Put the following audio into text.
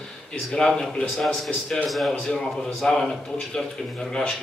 Izgradnjo kolesarske steze oziroma povezave med Podčetrtkom in Rogaškim.